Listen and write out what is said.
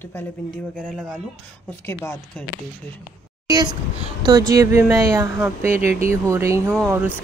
तो पहले बिंदी वगैरह लगा लूँ, उसके बाद करती हूँ फिर। तो जी अभी मैं यहाँ पे रेडी हो रही हूँ और उसके।